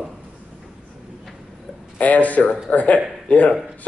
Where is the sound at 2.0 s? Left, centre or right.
Left.